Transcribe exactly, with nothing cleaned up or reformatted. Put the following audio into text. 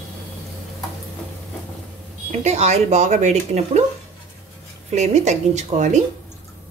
అంటే ఆయిల్ బాగా వేడెక్కినప్పుడు ఫ్లేమ్ని తగ్గించుకోవాలి.